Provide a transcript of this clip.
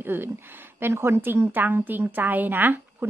อื่น เป็นคนจริงจังจริงใจนะคุณ